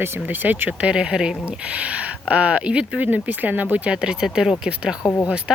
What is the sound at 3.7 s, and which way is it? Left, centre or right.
Speech, right.